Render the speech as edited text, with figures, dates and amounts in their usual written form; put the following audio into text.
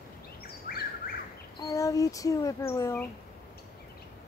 I love you too, Whippoorwill.